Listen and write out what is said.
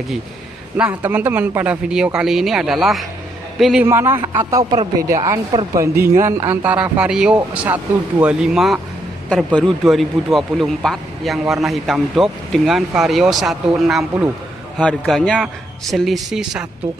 Lagi. Nah teman-teman, pada video kali ini adalah pilih mana atau perbedaan perbandingan antara Vario 125 terbaru 2024 yang warna hitam dop dengan Vario 160. Harganya selisih 1,5